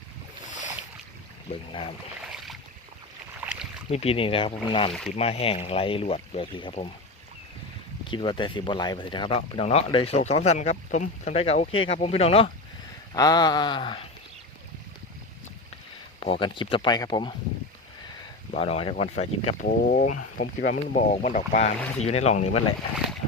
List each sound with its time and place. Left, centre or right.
2.2 s boat: centre
3.5 s rowboat: left
3.8 s speech: left
4.9 s speech: centre
5.1 s speech: left
8.0 s speech: centre
13.1 s a sound: centre
16.2 s speech: left
18.5 s speech: left